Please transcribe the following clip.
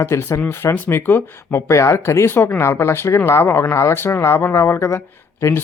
తెలుసండి ఫ్రెండ్స్ మీకు. 36 కనీసం ఒక 40 లక్షలకి లాభం, ఒక 4 లక్షల లాభం రావాలి కదా. 2.